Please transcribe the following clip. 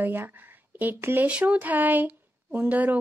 ગયા. એટલે શું થાય? ઉંદરો.